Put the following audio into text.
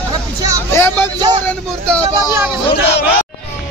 हेमंत सोरेन मुर्दाबाद।